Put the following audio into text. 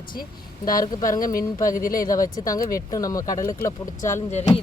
இந்த அருக்கு பாருங்கள், மின் பகுதியில் இதை வச்சு தாங்க வெட்டும். நம்ம கடலுக்குள்ளே பிடிச்சாலும் சரி.